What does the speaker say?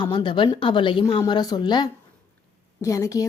அமர்ந்தவன் அவளையும் அமர சொல்ல, எனக்கு.